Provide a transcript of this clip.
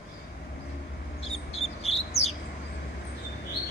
(no speech)